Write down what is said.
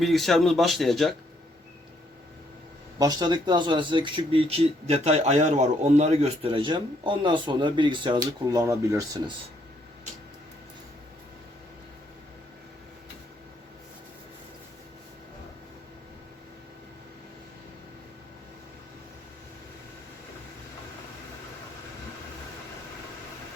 Bilgisayarımız başlayacak. Başladıktan sonra size küçük bir iki detay ayar var. Onları göstereceğim. Ondan sonra bilgisayarınızı kullanabilirsiniz.